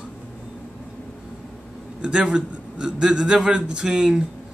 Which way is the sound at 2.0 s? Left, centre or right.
Centre.